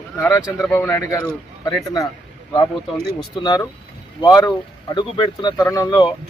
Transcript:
నారా చంద్రబాబు నాయుడు గారు పర్యటన రాబోతోంది, వస్తున్నారు. వారు అడుగు పెడుతున్న తరుణంలో.